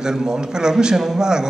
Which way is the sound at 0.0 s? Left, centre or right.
Centre.